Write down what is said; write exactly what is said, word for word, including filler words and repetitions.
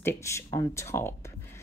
Stitch on top.